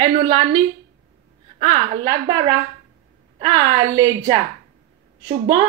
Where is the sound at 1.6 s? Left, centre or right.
Centre.